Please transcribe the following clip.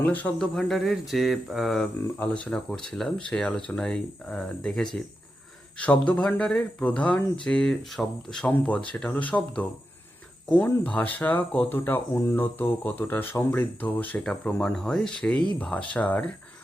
বাংলা শব্দভাণ্ডারের যে আলোচনা করছিলাম, সেই আলোচনায় দেখেছি শব্দভাণ্ডারের প্রধান যে সম্পদ সেটা হলো শব্দ। কোন ভাষা কতটা উন্নত, কতটা সমৃদ্ধ সেটা প্রমাণ হয় সেই ভাষার